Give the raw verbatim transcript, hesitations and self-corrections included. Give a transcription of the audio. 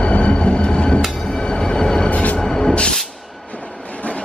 (no speech)